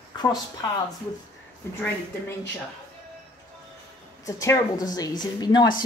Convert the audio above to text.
Cross paths with the dreaded dementia. It's a terrible disease. It'd be nice.